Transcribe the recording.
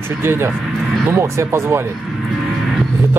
Кучу денег, но мог себе позволить.